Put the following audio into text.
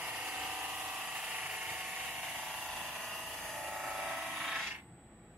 (no speech)